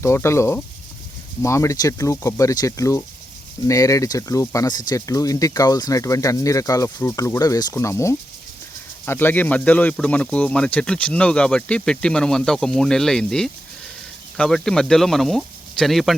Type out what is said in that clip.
తోటలో మామిడి చెట్లు, కొబ్బరి చెట్లు, నేరేడు చెట్లు, పనస చెట్లు, ఇంటికి కావాల్సినటువంటి అన్ని రకాల ఫ్రూట్లు కూడా వేసుకున్నాము. అట్లాగే మధ్యలో ఇప్పుడు మనకు మన చెట్లు చిన్నవి కాబట్టి పెట్టి మనం అంతా ఒక 3 నెలలు అయింది కాబట్టి మధ్యలో మనము శనగ పంట.